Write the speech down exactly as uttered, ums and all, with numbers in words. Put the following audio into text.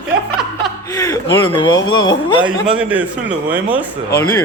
머리 너무 아프다고? 아, 임마 근데 술 너무 많이 먹었어. 아니.